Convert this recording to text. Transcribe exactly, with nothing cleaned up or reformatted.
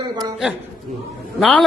ஏ, நாலு.